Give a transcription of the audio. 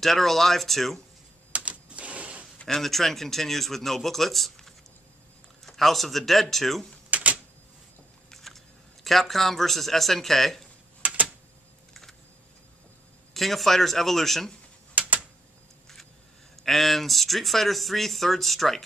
Dead or Alive 2, and the trend continues with no booklets. House of the Dead 2, Capcom vs. SNK, King of Fighters Evolution, and Street Fighter 3 Third Strike.